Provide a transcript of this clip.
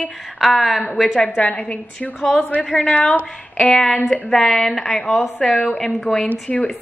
Which I've done, I think, 2 calls with her now. And then I also am going to